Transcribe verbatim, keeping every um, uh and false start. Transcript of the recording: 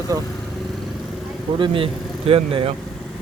그래서 보름이 되었네요.